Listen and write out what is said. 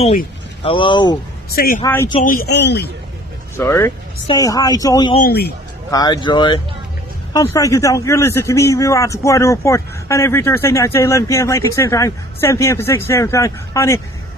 Only. Hello. Say hi, Joy only. Sorry? Say hi, Joy only. Hi, Joy. I'm Frank Udall. You're listening to Community Meteorological Weather Report on every Thursday night at 11 p.m. Atlantic Standard Time, 7 p.m. Pacific Standard Time on the